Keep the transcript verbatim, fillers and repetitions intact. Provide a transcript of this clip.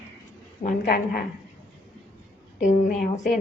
เหมือนกันค่ะ ดึงแนวเส้น